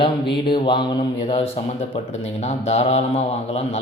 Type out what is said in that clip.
வீடு வாங்கணும் ஏதாவது சம்மந்தப்பட்டிருந்தீங்கன்னா தாராளமாக வாங்கலாம்.